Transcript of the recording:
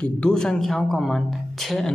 कि दो संख्याओं का मान 6।